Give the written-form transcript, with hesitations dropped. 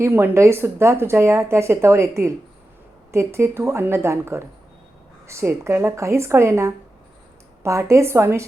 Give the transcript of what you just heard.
मंडळीसुद्धा तुझ्या या त्या शेतावर येतील, तेथे तू अन्नदान कर. शेतकऱ्याला काहीच कळेना. पहाटेच स्वामी.